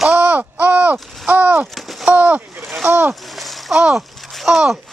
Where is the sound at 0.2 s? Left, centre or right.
Right.